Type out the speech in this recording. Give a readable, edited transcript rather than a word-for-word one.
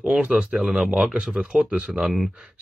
Ons daar stel en dan maak asof dit God is en dan.